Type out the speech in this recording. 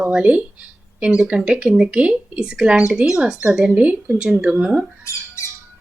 ఎందుకంటే కిందకి ఇసుక లాంటిది వస్తుందండి, కొంచెం దుమ్ము.